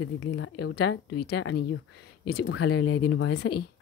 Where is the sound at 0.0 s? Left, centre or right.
Left.